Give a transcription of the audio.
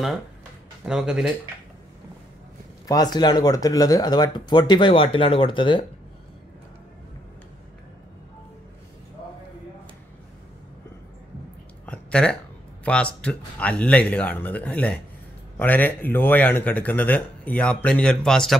നമുക്കതിൽ ഫാസ്റ്റിലാണ് കൊടുത്തിട്ടുള്ളത്, അഥവാ 45 വാട്ടിലാണ് കൊടുത്തത്. അത്ര ഫാസ്റ്റ് അല്ല ഇതിൽ കാണുന്നത് അല്ലേ, വളരെ ലോ ആണ് കിടക്കുന്നത്. ഈ ആപ്പിളിന് ചിലപ്പോൾ ഫാസ്റ്റ്.